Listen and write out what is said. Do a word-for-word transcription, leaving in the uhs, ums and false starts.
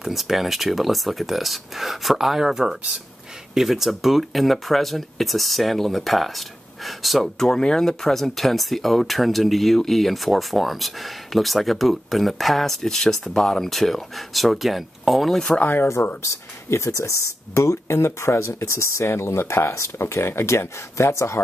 In Spanish too, but let's look at this. For I R verbs, if it's a boot in the present, it's a sandal in the past. So, dormir in the present tense, the O turns into U E in four forms. It looks like a boot, but in the past, it's just the bottom two. So again, only for I R verbs. If it's a boot in the present, it's a sandal in the past. Okay, again, that's a hard